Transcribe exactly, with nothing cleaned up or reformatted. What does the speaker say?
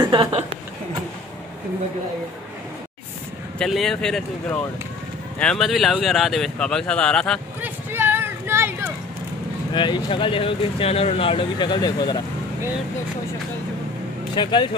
चले हैं फिर ग्राउंड। अहमद भी लग गया राह दे, पापा के साथ आ रहा था। Cristiano Ronaldo. शक्ल देखो, क्रिस्टियानो रोनाल्डो की शक्ल देखो जरा। देखो शक्ल शक्ल।